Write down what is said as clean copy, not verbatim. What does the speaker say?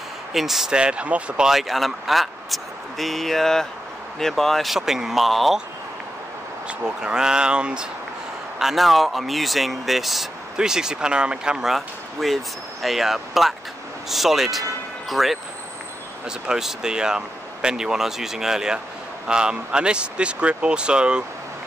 Instead, I'm off the bike and I'm at the nearby shopping mall. Just walking around, and now I'm using this 360 panoramic camera with a black solid grip as opposed to the bendy one I was using earlier. And this grip also